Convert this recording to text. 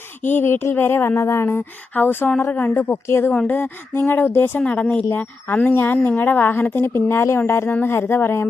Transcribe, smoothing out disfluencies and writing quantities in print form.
ഈ വീട്ടിൽ വരെ വന്നതാണ്. ഹൗസ് ഓണർ കണ്ടു പൊക്കിയത് കൊണ്ട് നിങ്ങളുടെ ഉദ്ദേശം നടന്നില്ല. അന്ന് ഞാൻ നിങ്ങളുടെ വാഹനത്തിന് പിന്നാലെ ഉണ്ടായിരുന്നെന്ന് ഹരിത പറയുമ്പോൾ.